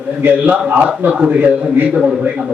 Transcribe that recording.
இங்க எல்லாம் ஆத்ம கூறுகிறது மீண்டும் ஒரு முறை நம்ம.